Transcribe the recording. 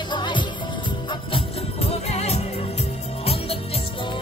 I got to boogie on the disco.